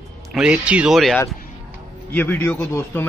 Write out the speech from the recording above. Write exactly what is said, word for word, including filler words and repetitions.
और एक चीज़ और यार, ये वीडियो को दोस्तों।